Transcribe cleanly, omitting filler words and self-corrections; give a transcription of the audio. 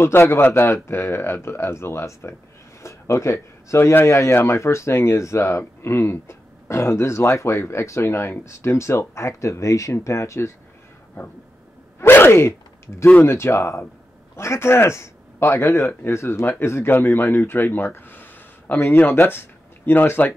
We'll talk about that as the last thing. Okay, so yeah. My first thing is this LifeWave X39 stem cell activation patches are really doing the job. Look at this. Oh, I gotta do it. This is gonna be my new trademark. I mean, you know, that's, you know, it's like